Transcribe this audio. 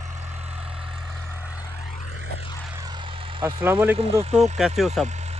अस्सलाम वालेकुम दोस्तों, कैसे हो सब?